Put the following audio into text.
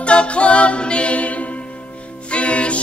Da kann ich.